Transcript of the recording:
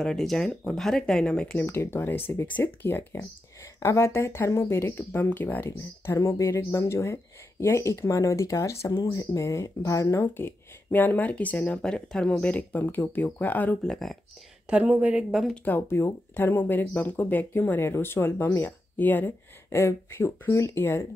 द्वारा डिजाइन और Bharat dynamic limited द्वारा इसे विकसित किया गया। अब आता है थर्मोबेरिक बम के बारे में। थर्मोबेरिक बम जो है यह एक मानवाधिकार समूह में भावनाओं के म्यांमार की सेना पर थर्मोबेरिक बम के उपयोग का आरोप लगाया। थर्मोबेरिक बम का उपयोग, थर्मोबेरिक बम को वैक्यूम और एरोसोल बम या air fuel air